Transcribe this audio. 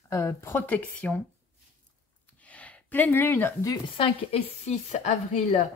Protection. Pleine lune du 5 et 6 avril.